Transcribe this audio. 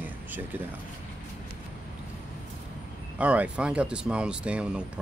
Check it out. Alright, finally got this mount on the stand with no